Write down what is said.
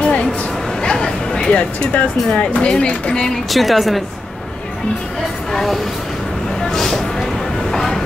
Yeah, 2009. 2000.